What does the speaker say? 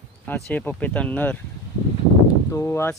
આ છે પપેતા નર. તો આ.